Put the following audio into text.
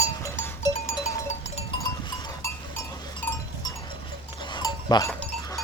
Va.